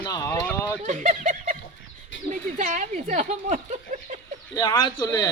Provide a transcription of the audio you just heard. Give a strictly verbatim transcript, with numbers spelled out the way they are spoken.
ஆ சொல்லு. இன்னைக்கு சாமி சாம. ஏ ஆ சொல்லு.